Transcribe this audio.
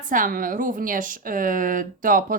Wracam również do